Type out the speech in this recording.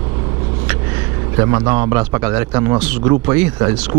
Quero mandar um abraço pra galera que tá nos nossos grupos aí, tá?